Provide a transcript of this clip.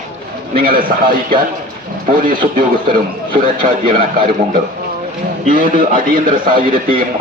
നിങ്ങളെ സഹായിക്കാൻ പോലീസ് ഉദ്യോഗസ്ഥരും സുരക്ഷാ ജീവനക്കാരുമുണ്ട്. ഏത് അടിയന്തര സാഹചര്യത്തെയും.